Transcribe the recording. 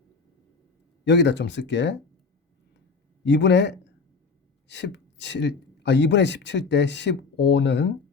여기다 좀 쓸게. 2분의 17, 아, 2분의 17대 15는.